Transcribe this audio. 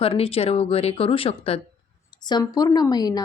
Furniture वगैरे करू शकतात. संपूर्ण महिना.